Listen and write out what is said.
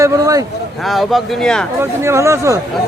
বড় ভাই। হ্যাঁ, অবাক দুনিয়া। অবাক দুনিয়া, ভালো আছো?